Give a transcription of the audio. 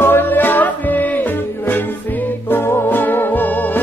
A Fidencito.